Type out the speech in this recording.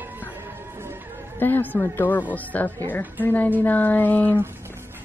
They have some adorable stuff here. $3.99.